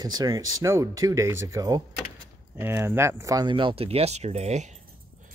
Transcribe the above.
Considering it snowed 2 days ago, and that finally melted yesterday.